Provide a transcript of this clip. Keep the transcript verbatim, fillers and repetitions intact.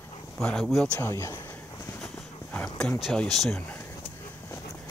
But I will tell you. I'm gonna tell you soon.